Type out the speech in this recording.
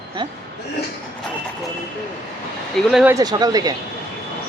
হ্যাঁ, এগুলোই হয়েছে সকাল থেকে।